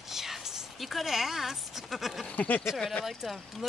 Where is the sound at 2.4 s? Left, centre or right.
Left.